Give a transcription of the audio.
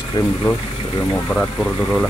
Krim dulu, saya mau beratur dulu lah.